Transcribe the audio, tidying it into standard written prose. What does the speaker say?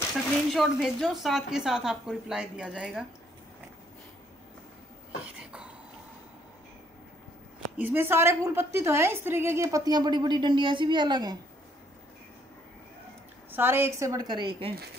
Screenshot भेजो, साथ के साथ आपको रिप्लाई दिया जाएगा। ये देखो, इसमें सारे फूल पत्ती तो है इस तरीके की, पत्तियां बड़ी बड़ी डंडियां ऐसी भी अलग हैं, सारे एक से बढ़कर एक हैं।